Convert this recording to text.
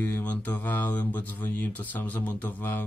Montowałem, bo dzwoniłem, to sam zamontowałem.